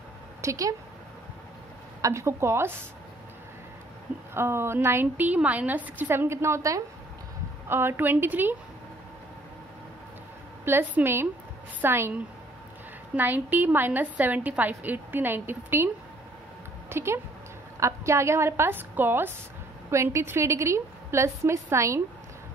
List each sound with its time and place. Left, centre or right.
0.4 s a woman's voice: right
2.0 s a woman's voice: right
4.3 s a woman's voice: right
10.6 s a woman's voice: right
16.9 s a woman's voice: right